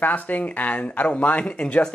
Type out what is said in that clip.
Fasting, and I don't mind ingesting.